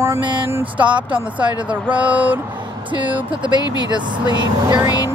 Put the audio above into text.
Foreman stopped on the side of the road to put the baby to sleep during